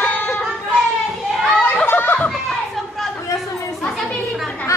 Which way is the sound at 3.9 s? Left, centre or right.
Centre.